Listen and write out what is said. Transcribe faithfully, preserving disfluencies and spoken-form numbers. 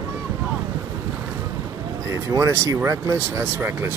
If you want to see reckless, that's reckless.